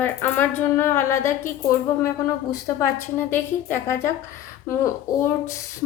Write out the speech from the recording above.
আর আমার জন্য আলাদা কি করবো আমি এখনও বুঝতে পারছি না, দেখি দেখা যাক। ওটস।